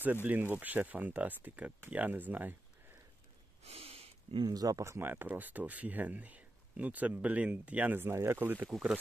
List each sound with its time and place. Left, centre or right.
0.0 s speech: right
4.5 s speech: right
4.8 s speech: right
8.0 s speech: right